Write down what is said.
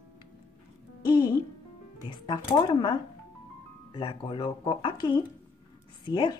Y de esta forma la coloco aquí, cierro.